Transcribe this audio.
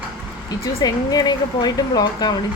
ഇച്ചൂസ് എങ്ങനെയൊക്കെ പോയിട്ടും ബ്ലോക്ക് ആവണം.